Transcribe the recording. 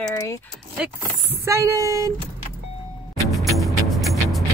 Very excited.